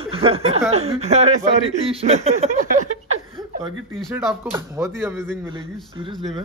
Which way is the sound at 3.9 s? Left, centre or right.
Centre.